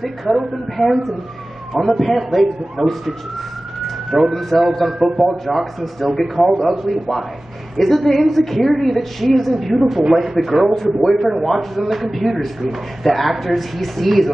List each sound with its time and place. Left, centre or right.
0.0 s a man's voice: centre